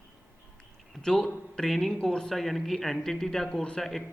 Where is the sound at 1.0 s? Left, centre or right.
Centre.